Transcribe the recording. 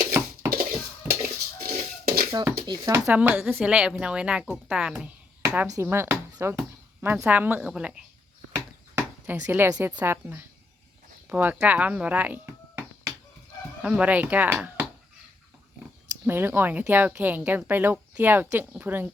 อีก 2-3 มื้อคือสิแล้วพี่น้องเอ้ย นากกตาลนี่ 3-4 มื้อ ประมาณ 3 มื้อพู้นแหละ จั่งสิแล้วเสร็จสับนะ เพราะว่ากล้ามันบ่ได้ มันบ่ได้กล้า แม่ลูกอ่อนก็เที่ยวแข่งกันไปหลก เที่ยวจึ้งผู้หนึ่ง